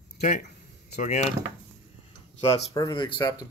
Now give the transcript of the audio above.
Okay, so again, so that's perfectly acceptable.